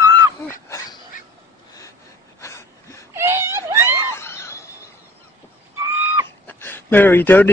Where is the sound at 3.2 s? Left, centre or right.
Right.